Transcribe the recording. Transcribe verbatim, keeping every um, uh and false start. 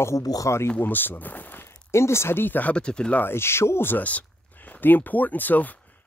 Bukhari wa Muslim. In this hadith, Ahabata fillah, it shows us the importance of